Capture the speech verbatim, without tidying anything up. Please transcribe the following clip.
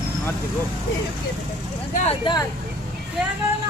দা দা।